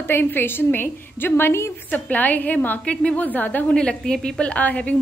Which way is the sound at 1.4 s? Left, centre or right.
Left.